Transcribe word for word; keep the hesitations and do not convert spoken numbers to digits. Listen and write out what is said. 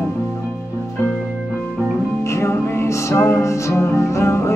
Give me something to remember.